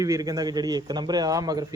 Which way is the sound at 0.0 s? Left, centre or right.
Centre.